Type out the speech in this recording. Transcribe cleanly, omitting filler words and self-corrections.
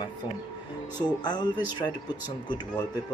My phone. So I always try to put some good wallpaper.